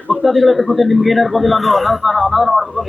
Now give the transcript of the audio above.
ಭಕ್ತಾದಿಗಳ ಅಕಸ್ಮಾತ್ ನಿಮ್ಗೆ ಏನಾದ್ರು ಬಂದಿಲ್ಲ ಅಂದ್ರೆ ಅನ್ನದಾನ ಮಾಡಬೇಕು.